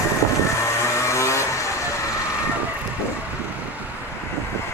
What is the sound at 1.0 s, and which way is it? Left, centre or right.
Vehicle, left.